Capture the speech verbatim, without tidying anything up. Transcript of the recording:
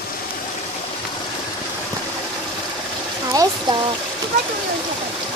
다 했어.